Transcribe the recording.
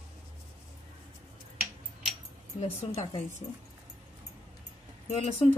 लसूण टाकायचे. जेव्हा लसूण.